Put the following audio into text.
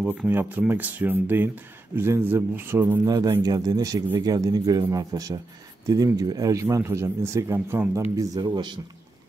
Bakımı yaptırmak istiyorum deyin. Üzerinize bu sorunun nereden geldiği, ne şekilde geldiğini görelim arkadaşlar. Dediğim gibi Ercüment Hocam Instagram kanalından bizlere ulaşın.